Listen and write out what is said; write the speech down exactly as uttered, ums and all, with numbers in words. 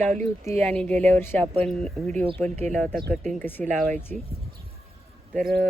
लावली होती आणि गेल्या वर्षी आपण व्हिडिओ पण केला होता कटिंग कशी लावायची. तर.